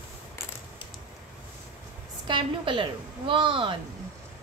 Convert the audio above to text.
Sky blue color 1.